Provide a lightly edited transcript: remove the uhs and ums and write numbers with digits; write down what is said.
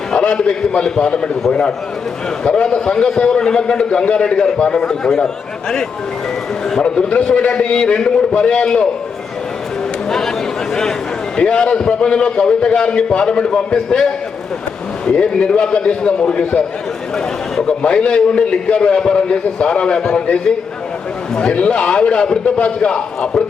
అలాంటి వ్యక్తి మళ్ళీ పార్లమెంట్కి పోయినాడు. తర్వాత సంఘ సేవలో నిమగ్నం గంగారెడ్డి గారు పార్లమెంట్కి పోయినారు. మన దురదృష్టం ఏంటంటే ఈ 2-3 పర్యాయాల్లో టీఆర్ఎస్ ప్రపంచంలో కవిత గారిని పార్లమెంట్ పంపిస్తే ఏం నిర్వాహకం చేసిందో మూడు చూశారు. ఒక మహిళ ఉండి లిక్కర్ వ్యాపారం చేసి, సారా వ్యాపారం చేసి జిల్లా ఆవిడ అభివృద్ధి పాచిగా అభివృద్ధి.